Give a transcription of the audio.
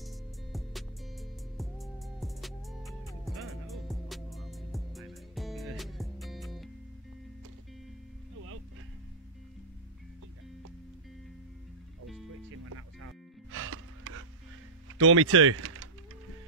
Oh well. I was twitching when that was happening. Dormy 2.